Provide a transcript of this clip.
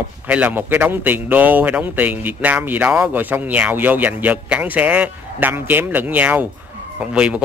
hay là một cái đống tiền đô hay đống tiền Việt Nam gì đó, rồi xong nhào vô giành giật, cắn xé, đâm chém lẫn nhau, không vì một.